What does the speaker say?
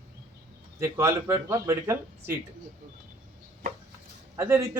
They qualified for medical seat. ಅದೇ ರೀತಿ.